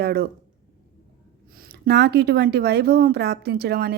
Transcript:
నాకు ఇటువంటి వైభవం ప్రాప్తించడం అనే.